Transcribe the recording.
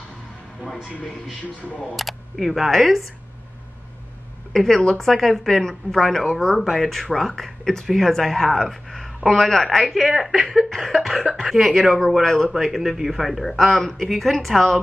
My teammate, he shoots the ball. You guys, if it looks like I've been run over by a truck, it's because I have. Oh my god, I can't get over what I look like in the viewfinder. If you couldn't tell,